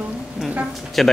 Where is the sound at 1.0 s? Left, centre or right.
Centre.